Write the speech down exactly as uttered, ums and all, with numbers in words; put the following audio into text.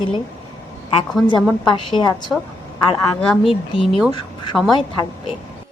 এখন যেমন পাশে আছো, আর আগামী দিনেও সব সময় থাকবে।